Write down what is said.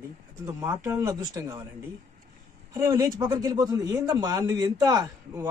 అతనితో మాట్లాడాలని అదృష్టం కావాలండి. అరే లేచి పక్కనకి వెళ్ళిపోతుంది. ఏందమ్మా నువ్వు ఎంత?